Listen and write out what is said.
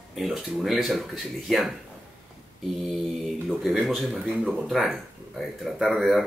En los tribunales a los que se les llame. Y lo que vemos es más bien lo contrario, tratar de dar